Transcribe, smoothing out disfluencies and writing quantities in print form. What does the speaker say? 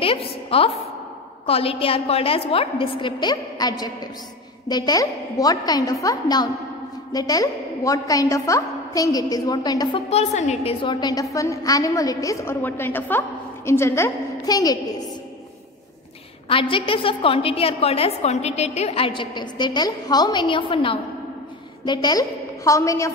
Adjectives of quality are called as what? Descriptive adjectives. They tell what kind of a noun. They tell what kind of a thing it is, what kind of a person it is, what kind of an animal it is, or what kind of a in general thing it is. Adjectives of quantity are called as quantitative adjectives. They tell how many of a noun. They tell how many of